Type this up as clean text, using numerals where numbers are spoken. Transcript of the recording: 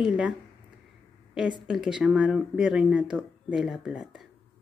Es el que llamaron Virreinato de la Plata.